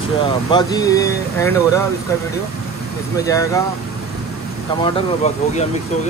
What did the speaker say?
अच्छा बस जी ये एंड हो रहा है इसका वीडियो। इसमें जाएगा टमाटर और बस हो गया, मिक्स हो गया।